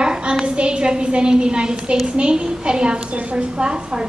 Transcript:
On the stage representing the United States Navy, Petty Officer First Class Harvey.